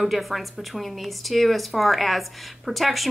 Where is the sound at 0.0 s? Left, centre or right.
Centre.